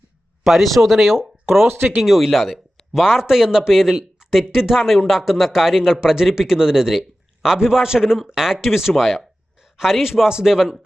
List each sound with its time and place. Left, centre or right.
0.4 s speech: centre
1.6 s speech: right
2.0 s speech: centre